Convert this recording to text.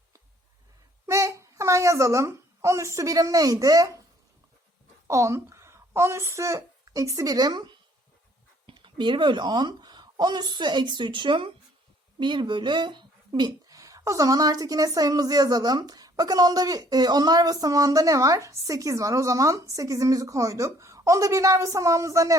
Ve hemen yazalım. 10 üssü birim neydi? 10. 10 üssü eksi birim 1 bölü 10. 10 üssü eksi 3'üm 1 bölü 1000. O zaman artık yine sayımızı yazalım. Bakın onlar basamağında ne var? 8 var. O zaman 8'imizi koyduk. Onda birler basamağımızda ne